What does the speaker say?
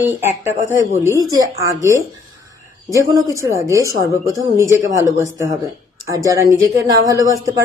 একটা কথাই বলি যে আগে যে কোনো কিছুর আগে সর্বপ্রথম নিজেকে ভালোবাসতে হবে। আর যারা নিজেকে না ভালোবাসতে পারবে।